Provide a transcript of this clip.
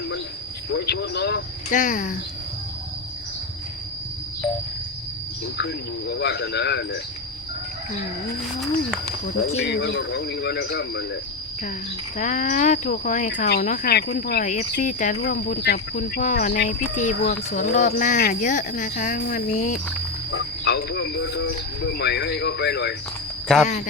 มันหวยชุดเนาะ จ้า มันขึ้นอยู่กับวาสนาเนี่ย ค่ะโอ้ยขน ของดี กิ้ง มันก็ของดีวันนะครับมันเนี่ย ค่ะสาธุขอให้เขาเนาะค่ะ คุณพ่อ FC จะร่วมบุญกับคุณพ่อในพิธีบวงสรวงรอบหน้าเยอะนะคะงวดนี้ เอาเพิ่มเบอร์โทรเบอร์ใหม่ให้เขาไปหน่อย ครับ จ้า